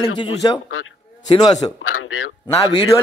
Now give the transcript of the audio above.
నుంచి చూసావు శ్రీనివాసు? నా వీడియో.